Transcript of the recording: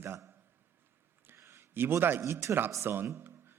이보다 이틀 앞선